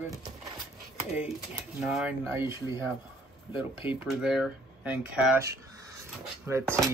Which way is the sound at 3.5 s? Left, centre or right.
Centre.